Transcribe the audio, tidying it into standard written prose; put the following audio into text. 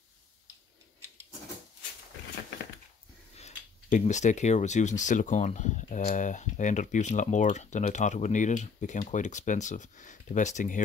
Big mistake here was using silicone. I ended up using a lot more than I thought I would need it. It became quite expensive. The best thing here